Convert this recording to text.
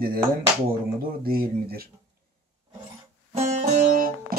Edelim. Doğru mudur, değil midir?